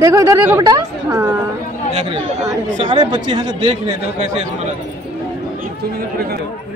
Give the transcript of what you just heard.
देखो इधर देखो बेटा। हाँ देख रहे हो सारे बच्चे यहाँ से देख रहे हैं, देखो कैसे इसमें लगा। तो मैंने परेशान।